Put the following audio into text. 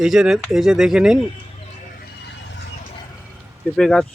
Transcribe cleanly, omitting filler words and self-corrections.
এই যে দেখে নিন পেঁপে গাছ।